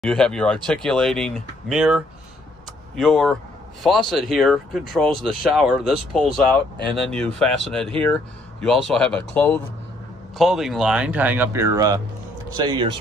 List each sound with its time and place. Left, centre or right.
0.0 s speech: centre